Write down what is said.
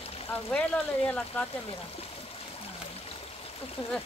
Abuelo, le dije a la Katia, mira.